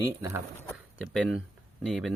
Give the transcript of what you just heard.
นี้นะครับ จะเป็นนี่เป็น